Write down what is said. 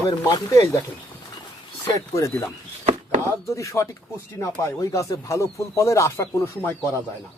মাটিতে এই দেখেন সেট করে দিলাম। গাছ যদি সঠিক পুষ্টি না পায় ওই গাছে ভালো ফুল ফলের আশা কোনো সময় করা যায় না।